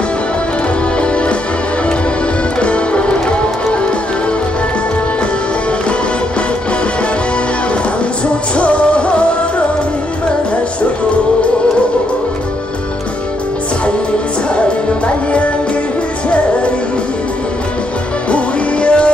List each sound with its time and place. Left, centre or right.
1.0 s music: left
2.6 s music: left
8.5 s music: left
18.3 s music: left